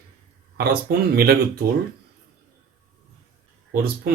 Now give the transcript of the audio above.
அரை ஸ்பூன் மிளகுத்தூள், ஒரு ஸ்பூன்.